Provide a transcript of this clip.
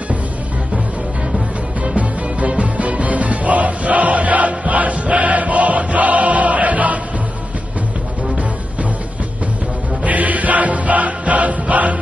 بگشاید خشم مجاهدان، اینک بند از بند.